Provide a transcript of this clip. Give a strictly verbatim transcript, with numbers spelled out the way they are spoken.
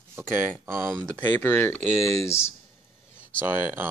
Okay, um, the paper is, sorry, um,